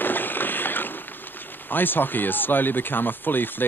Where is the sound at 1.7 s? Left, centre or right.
Left.